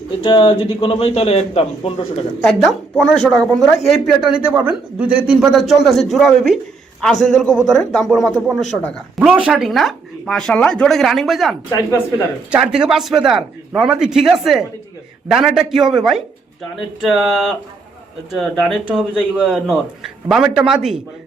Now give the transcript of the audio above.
এটা যদি কোনো ভাই তাহলে একদম 1500 টাকা। একদম 1500 টাকা। বন্ধুরা, এই পেয়ারটা নিতে পারবেন, 2 থেকে 3 পাতার চলতেছে জোড়া বেবি আর্চেঞ্জেল কবুতরের দাম পড়বে মাত্র 1500 টাকা। ব্লো শার্টিং না? মাশাল্লাহ, জোড়া কি রানিং ভাই যান? 4-5 ফেদার। 4 থেকে 5 ফেদার, নর্মালি ঠিক আছে। ডানাটা কি হবে ভাই? ডানেরটা, এটা ডানেরটা হবে যাই নর। বামেরটা মাদি।